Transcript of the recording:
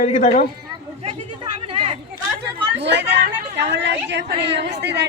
এদিকে তাকাও। কেমন লাগছে এখন এই অবস্থায়?